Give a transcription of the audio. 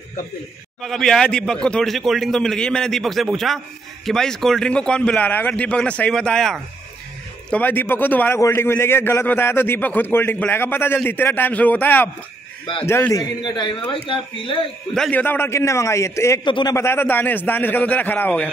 कपिल। दीपक अभी आया, दीपक को थोड़ी सी कोल्ड ड्रिंक तो मिल गई है। मैंने दीपक से पूछा कि भाई इस कोल्ड ड्रिंक को कौन पिला रहा है, अगर दीपक ने सही बताया तो भाई दीपक को दोबारा कोल्ड ड्रिंक मिलेगी, गलत बताया तो दीपक खुद कोल्ड ड्रिंक पिलाएगा। बता जल्दी, तेरा टाइम शुरू होता है अब, जल्दी। का टाइम है भाई, क्या पी ले जल्दी बता बता कितने मंगाई है। तो एक तो तूने बताया था दानिश, दानिश का तो तेरा खराब हो गया।